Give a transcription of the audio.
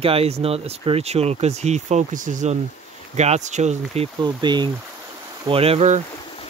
Guy is not a spiritual because he focuses on God's chosen people being whatever.